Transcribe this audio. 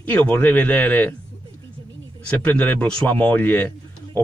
Io vorrei vedere se prenderebbero sua moglie o